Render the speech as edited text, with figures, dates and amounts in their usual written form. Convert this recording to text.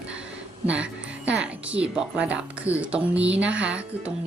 นะขีดบอกระดับคือตรงนี้นะคะ คือตรง